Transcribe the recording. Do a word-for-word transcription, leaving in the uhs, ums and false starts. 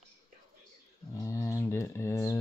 And it is.